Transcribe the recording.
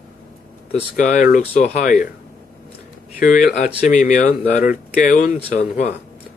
The sky looks so higher. 휴일 아침이면 나를 깨운 전화.